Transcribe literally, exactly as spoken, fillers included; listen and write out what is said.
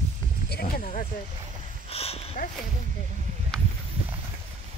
이렇게 나가줘야 됩니다. 다시 해보면 돼요.